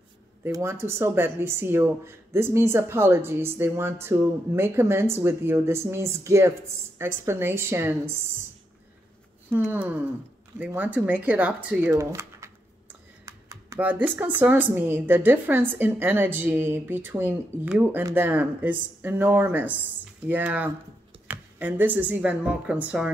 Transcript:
They want to so badly see you. This means apologies. They want to make amends with you. This means gifts, explanations. They want to make it up to you. But this concerns me. The difference in energy between you and them is enormous. Yeah. And this is even more concerning.